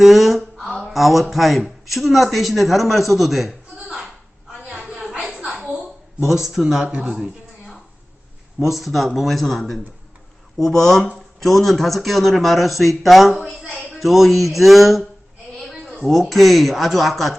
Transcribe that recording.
Our time. Should not 대신에 다른 말 써도 돼. Could not. 아니야. Might not. Must not 해도 되지. 죄송해요. Must not, 뭐뭐 해서는 안 된다. 5번. 조는 다섯 개 언어를 말할 수 있다. Joe is able Joe is able to 오케이. 아주 아까.